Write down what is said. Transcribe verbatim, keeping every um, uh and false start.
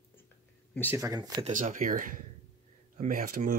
Let me see if I can fit this up here. I may have to move.